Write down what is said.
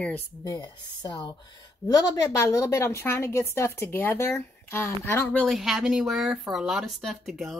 Here's this. So little bit by little bit, I'm trying to get stuff together. I don't really have anywhere for a lot of stuff to go.